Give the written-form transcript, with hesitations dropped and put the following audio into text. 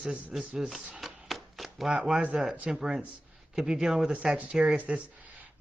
This was, why is the Temperance? Could be dealing with a Sagittarius. This